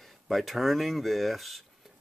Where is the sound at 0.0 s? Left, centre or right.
Centre.